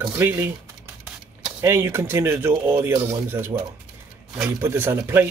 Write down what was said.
Completely. And you continue to do all the other ones as well. Now you put this on a plate.